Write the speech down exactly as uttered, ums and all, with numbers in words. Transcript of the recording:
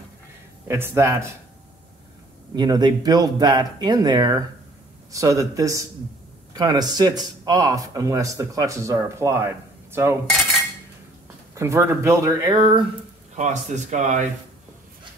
It's that, you know, they build that in there so that this kind of sits off unless the clutches are applied. So converter builder error cost this guy.